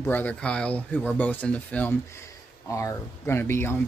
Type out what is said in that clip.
Brother Kyle, who are both in the film, are going to be on.